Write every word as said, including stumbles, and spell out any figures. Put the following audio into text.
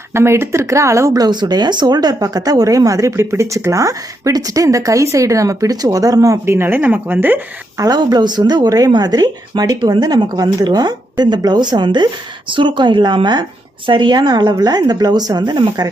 நம்ம எடுத்திருக்கிற அளவு ப்ளவுஸுடைய ஷோல்டர் பக்கத்தை ஒரே மாதிரி இப்படி பிடிச்சிக்கலாம். பிடிச்சிட்டு இந்த கை சைடு நம்ம பிடிச்சு உதறணும் அப்படின்னாலே நமக்கு வந்து அளவு ப்ளவுஸ் வந்து ஒரே மாதிரி மடிப்பு வந்து நமக்கு வந்துடும். இந்த ப்ளவுஸை வந்து சுருக்கம் இல்லாமல் சரியான அளவில் இந்த ப்ளவுஸை வந்து நம்ம கரெக்ட்.